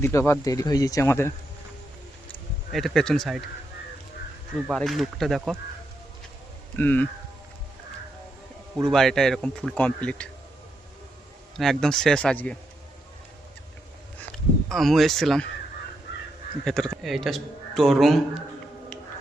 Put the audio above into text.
দিল আবার দেরি হয়ে যাচ্ছে আমাদের। এটা পেছন সাইড, পুরো বাড়ির লুকটা দেখো। পুরো বাড়িটা এরকম ফুল কমপ্লিট, মানে একদম শেষ আজকে। আমিও এসেছিলাম ভেতরে। এইটা স্টোর রুম।